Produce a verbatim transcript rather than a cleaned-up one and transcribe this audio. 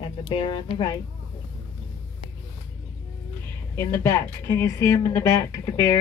And the bear on the right. In the back. Can you see him in the back? The bear.